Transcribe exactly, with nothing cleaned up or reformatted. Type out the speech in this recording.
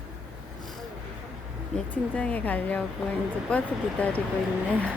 예, 친정에 가려고 이제 버스 기다리고 있네요.